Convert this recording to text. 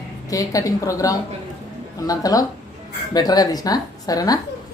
Cake cutting programme ఉన్నంతలో బెటర్గా తీసిన, సరేనా?